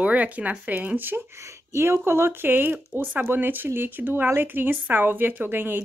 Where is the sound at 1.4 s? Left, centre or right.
Right.